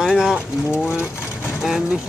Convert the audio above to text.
Leider wohl nicht.